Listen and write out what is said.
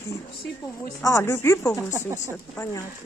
Всі по 80. А, любі по 80, понятно.